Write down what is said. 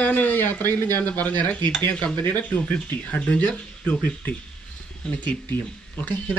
ഞാൻ യാത്രയിൽ ഞാൻ പറഞ്ഞുതരാം. KTM കമ്പനിയുടെ 250 അഡ്വഞ്ചർ 250 ആണ് KTM. Okay.